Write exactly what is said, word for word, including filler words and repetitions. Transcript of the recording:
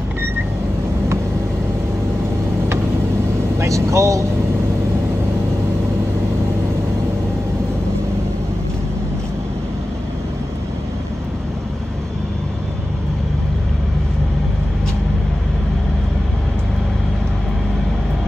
Nice and cold.